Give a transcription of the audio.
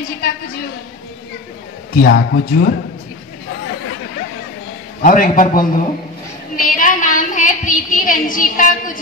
रंजीता कुजूर। क्या कुजूर? और एक बार बोल दो। मेरा नाम है प्रीति रंजीता कुजूर।